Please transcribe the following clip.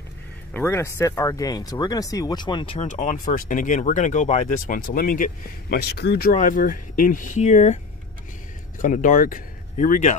And we're gonna set our gain. So we're gonna see which one turns on first. And again, we're gonna go by this one. So let me get my screwdriver in here. It's kind of dark. Here we go.